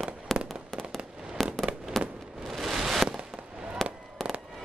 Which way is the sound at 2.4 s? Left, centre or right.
Centre.